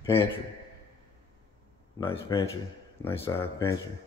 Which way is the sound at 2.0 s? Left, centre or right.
Centre.